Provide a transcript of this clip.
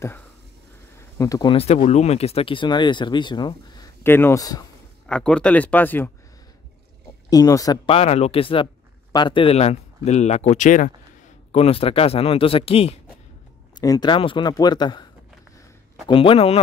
Junto con este volumen que está aquí, es un área de servicio, ¿no? Que nos acorta el espacio y nos separa lo que es la parte de la cochera con nuestra casa, ¿no? Entonces aquí entramos con una puerta con una